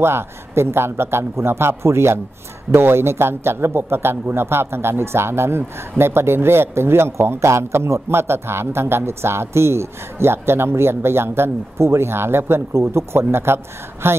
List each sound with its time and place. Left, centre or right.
0.0 s a man's voice: right